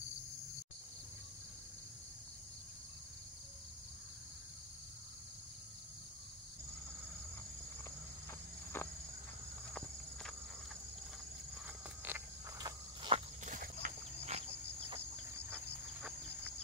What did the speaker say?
(no speech)